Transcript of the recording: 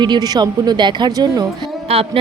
ভিডিওটি সম্পূর্ণ দেখার জন্য আপনার।